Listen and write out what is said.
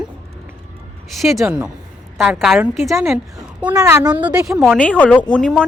সেজন্য। তার কারণ কি জানেন? ওনার আনন্দ দেখে মনেই হলো উনি মনে